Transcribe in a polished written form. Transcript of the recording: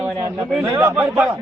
तुम्ही.